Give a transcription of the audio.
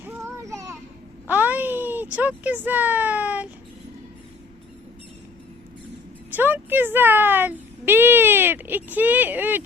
Böyle. Ay çok güzel. Çok güzel. 1, 2, 3.